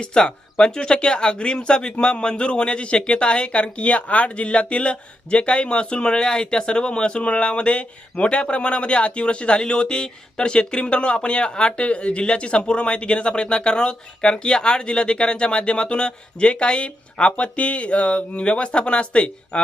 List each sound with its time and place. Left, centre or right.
0.0 s speech: left